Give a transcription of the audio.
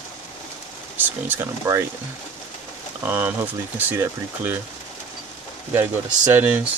Screen's kind of bright. Hopefully you can see that pretty clear. You gotta go to settings.